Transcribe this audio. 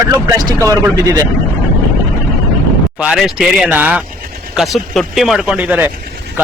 Plastic ಕವರ್ಗಳು ಬಿದ್ದಿದೆ. Forest ಏರಿಯಾನ ಕಸದ ತೊಟ್ಟಿ ಮಾಡ್ಕೊಂಡಿದ್ದಾರೆ.